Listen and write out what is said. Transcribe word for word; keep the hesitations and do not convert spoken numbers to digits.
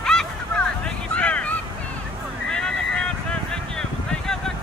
Thank you, sir. Lay on the ground, sir. Thank you. Thank you.